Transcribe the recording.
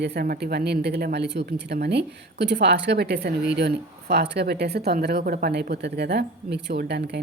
చేశాను అనమాట. ఇవన్నీ ఎందుకులే మళ్ళీ చూపించడం అని కొంచెం ఫాస్ట్గా పెట్టేశాను వీడియోని. ఫాస్ట్గా పెట్టేస్తే తొందరగా కూడా పని అయిపోతుంది కదా మీకు చూడడానికైనా.